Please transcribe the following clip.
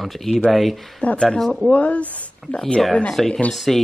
Onto eBay. That's how it was. That's what we made. So you can see.